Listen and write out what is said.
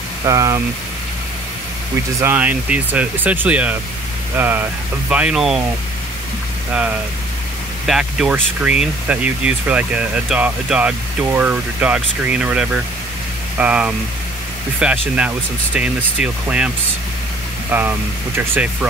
We designed these essentially a vinyl back door screen that you'd use for like a dog door or dog screen or whatever. We fashioned that with some stainless steel clamps, which are safe for